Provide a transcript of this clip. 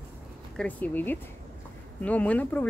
Красивый вид, но мы направляемся.